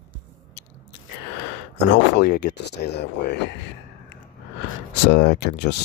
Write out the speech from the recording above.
And hopefully I get to stay that way, so that I can just